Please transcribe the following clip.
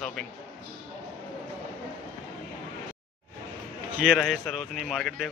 Shopping. ये रहे Sarojini market. देखो।